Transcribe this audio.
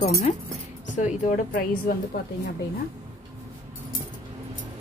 So இதோட price வந்து பார்த்தீங்க அப்படின்னா.